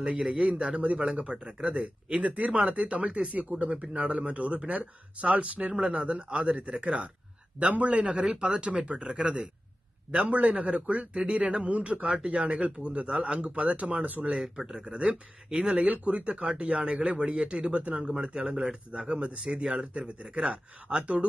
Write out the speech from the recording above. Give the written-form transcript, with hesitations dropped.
நிலையிலேயே இந்த அனுமதி வழங்கப்பட்டிருக்கிறது. இந்த தீர்மானத்தை தமிழ் தேசிய கூட்டமைப்பின் நாடாளுமன்ற உறுப்பினர் சார்ல்ஸ் நிர்மலநாதன் ஆதரித்திருக்கிறார். தம்புள்ளை நகரில் பதற்றம் ஏற்பட்டிருக்கிறது. தம்புள்ளை நகருக்குள் திடீரென 3 காட்டு யானைகள் புகுந்ததால் அங்கு பதற்றமான சூழ்நிலை ஏற்பட்டிருக்கிறது. இந்நிலையில் குறித்த காட்டு யானைகளை வெளியேற்ற 24 மணித்தியாலங்கள் எடுத்ததாக எமது செய்தியாளர் தெரிவித்திருக்கிறார். அத்தோடு